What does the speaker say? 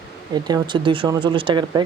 এটা হচ্ছে 239 টাকার প্যাক।